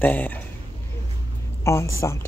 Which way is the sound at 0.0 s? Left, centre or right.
Centre.